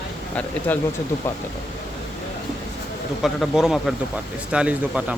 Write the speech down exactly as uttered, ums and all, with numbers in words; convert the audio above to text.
আর এটা আসবে হচ্ছে দোপাট্টাটা, দোপাট্টাটা বড় মাপের দোপাট্টা, স্টাইলিশ দোপাট্টা।